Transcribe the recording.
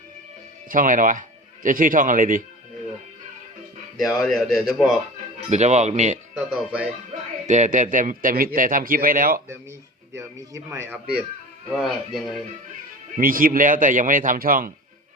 ช่องอะไรนะวะ จะชื่อช่องอะไรดี ไม่รู้เดี๋ยวจะบอก เดี๋ยวจะบอกนี่ ต่อไป แต่ทำคลิปไว้แล้ว เดี๋ยวมีคลิปใหม่อัปเดตว่ายังไง มีคลิปแล้วแต่ยังไม่ได้ทำช่อง